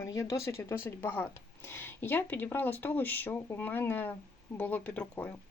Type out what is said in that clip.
Є досить і досить багато. Я підібрала з того, що у мене було під рукою.